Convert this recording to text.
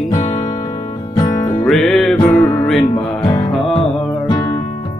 Forever in my heart.